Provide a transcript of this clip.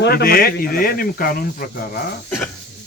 ಇದೇ ನಿಮ್ಮ ಕಾನೂನು ಪ್ರಕಾರ.